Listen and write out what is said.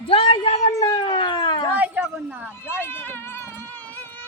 Joy Jagannath, Joy Jagannath, Joy Jagannath.